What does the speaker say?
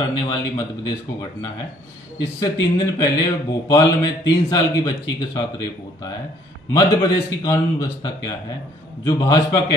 करने वाली मध्य प्रदेश को घटना है। इससे 3 दिन पहले भोपाल में 3 साल की बच्ची के साथ रेप होता है। मध्य प्रदेश की कानून व्यवस्था क्या है? जो भाजपा।